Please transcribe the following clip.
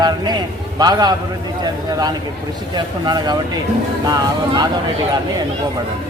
గారిని బాగా అభివృద్ధి చేసేదానికి కృషి చేస్తున్నాడు కాబట్టి మా మాధవరెడ్డి గారిని ఎన్నుకోబడింది.